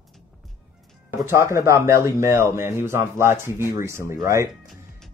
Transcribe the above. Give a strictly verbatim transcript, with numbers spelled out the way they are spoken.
We're talking about Melle Mel, man. He was on Vlad T V recently, right?